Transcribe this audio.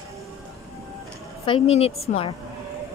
5 minutes more.